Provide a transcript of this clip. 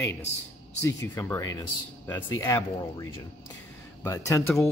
Anus. Sea cucumber anus. That's the aboral region. But tentacles